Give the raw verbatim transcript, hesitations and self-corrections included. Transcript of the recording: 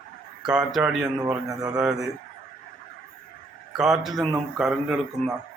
കാറ്റാടി എന്ന് പറഞ്ഞത്. അതായത് കാറ്റിൽ നിന്നും കറണ്ട് എടുക്കുന്ന.